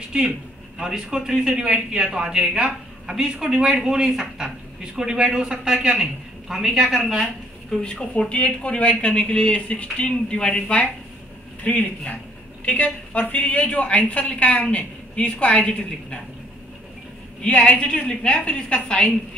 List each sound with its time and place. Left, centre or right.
0.7 s a man's voice: centre
7.8 s a woman's voice: centre
12.6 s a woman's voice: left
17.4 s a woman's voice: left